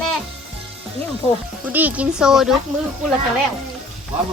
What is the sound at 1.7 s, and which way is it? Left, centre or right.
Speech, centre.